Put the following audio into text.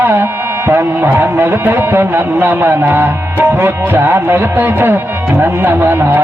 ತಮ್ಮ ನಗತೈತ ನನ್ನ ಮನ, ಹುಚ್ಚ ನಗತೈತ ನನ್ನ ಮನ.